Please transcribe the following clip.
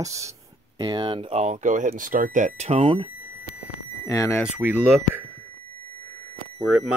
And I'll go ahead and start that tone. And as we look, we're at